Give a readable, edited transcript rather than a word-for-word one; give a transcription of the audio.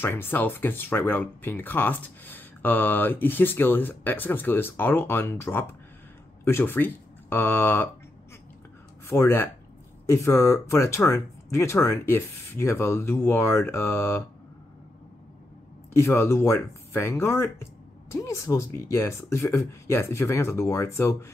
Strike himself, can strike without paying the cost. His skill, his second skill is auto on drop, ratio free. For that, if you're for that turn, during your turn, if you have a Luard, if you have a Luard Vanguard, I think it's supposed to be, yes. If your Vanguard's a Luard, so.